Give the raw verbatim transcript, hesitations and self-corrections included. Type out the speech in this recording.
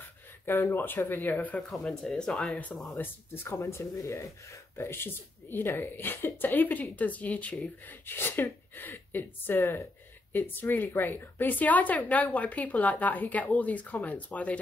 Go and watch her video of her commenting. It's not A S M R, this, this commenting video, but she's, you know, to anybody who does YouTube, she's, it's uh, it's really great. But you see, I don't know why people like that who get all these comments, why they